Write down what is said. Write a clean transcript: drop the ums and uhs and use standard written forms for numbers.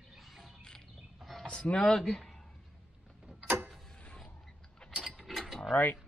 Snug. All right.